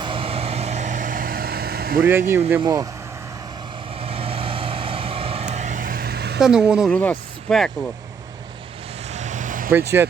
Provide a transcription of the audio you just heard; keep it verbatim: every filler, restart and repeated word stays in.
Бур'янів нема. Та ну воно ж у нас спекло. Пече.